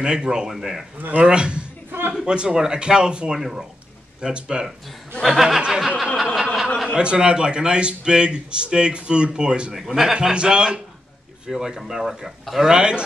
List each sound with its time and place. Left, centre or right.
0.0 s a man's voice: right
0.5 s speech: centre
1.2 s a man's voice: right
1.9 s a sound: right
2.2 s a man's voice: right
3.3 s speech: centre
4.2 s a man's voice: right
5.2 s speech: centre
5.7 s snicker: centre
6.9 s a man's voice: right
9.8 s speech: centre
10.1 s a man's voice: right
11.4 s a man's voice: centre